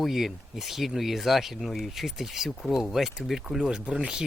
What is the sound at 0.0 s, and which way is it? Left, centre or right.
Speech, centre.